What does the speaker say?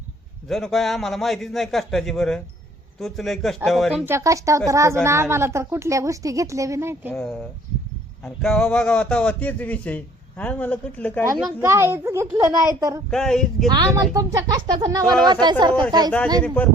जणू काय आम्हाला माहितीच नाही कष्टाची. बरं, तूच लय कष्टावारी. आता तुमच्या कष्टावर तर कष्ट करणारी. अजून आम्हाला तर कुठल्या गोष्टी घेतल्या बी नाही ते. आणि कावा बघावा तवा तेच विषय, आम्हाला कुठलं काय आणि मग घेतलंच नाही. काहीच घेतलं नाही तर. काहीच घेतलं नाही. आम्हाला तुमच्या कष्टाचं नवल 16-17 वर्षात वाटायसारखं काहीच नाही ना. दाजीने.